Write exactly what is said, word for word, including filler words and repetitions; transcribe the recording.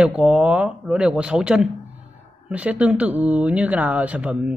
Đều có nó đều có sáu chân. Nó sẽ tương tự như là sản phẩm.